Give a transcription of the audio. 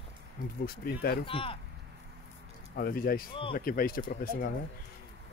Dwóch sprinterów. Ale widziałeś, jakie wejście profesjonalne?